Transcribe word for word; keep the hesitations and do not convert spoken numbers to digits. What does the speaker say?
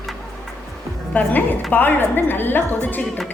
பாருங்கள், இது பால் வந்து நல்லா கொதிச்சுக்கிட்டு இருக்கு.